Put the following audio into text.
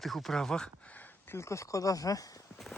Tych uprawach. Tylko szkoda, że